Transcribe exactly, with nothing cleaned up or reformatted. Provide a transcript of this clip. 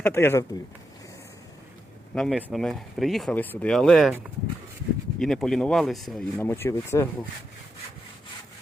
Та я жартую. Навмисно ми приїхали сюди, але і не полінувалися, і намочили цеглу.